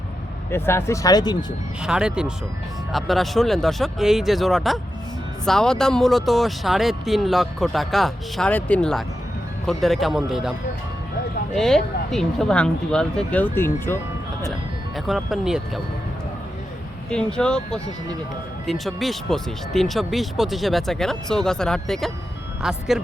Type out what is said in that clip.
এ চাচ্ছি 350। 350। আপনারা শুনলেন দর্শক, এই যে জোড়াটা চাওয়া দাম মূলত 3.5 লক্ষ টাকা, 3.5 লাখ। খদ্দের কেমন দেয় দাম? এ 300 ভাঙতি বলছে কেউ, 300। আচ্ছা, এখন আপনার নিয়ত কেমন? 325 নিবে। 320-25, 320-25-এ বেচা কেনা চৌগাছার হাট থেকে আজকের।